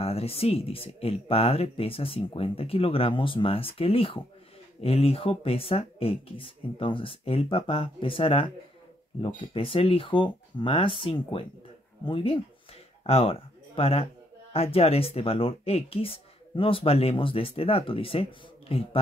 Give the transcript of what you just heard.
Padre sí, dice, el padre pesa 50 kilogramos más que el hijo. El hijo pesa X. Entonces, el papá pesará lo que pesa el hijo más 50. Muy bien. Ahora, para hallar este valor X, nos valemos de este dato. Dice, el